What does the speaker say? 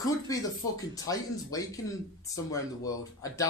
Could be the fucking Titans waking somewhere in the world. I doubt.